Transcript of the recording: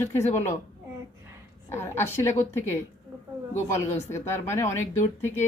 ওষুধ খেয়েছে বলো? আর আসছিলে থেকে? গোপালগঞ্জ থেকে। তার মানে অনেক দূর থেকে।